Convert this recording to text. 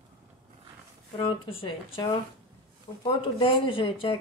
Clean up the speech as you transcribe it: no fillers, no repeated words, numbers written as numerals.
Pronto, gente, ó. O ponto dele, gente, é